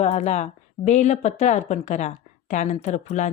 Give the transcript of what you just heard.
बेलपत्र अर्पण करा. त्यानंतर फुलां.